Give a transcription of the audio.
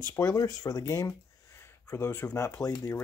Spoilers for the game, for those who have not played the